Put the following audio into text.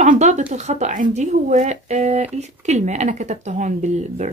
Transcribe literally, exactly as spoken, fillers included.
طبعا ضابط الخطأ عندي هو آه، الكلمة أنا كتبتها هون.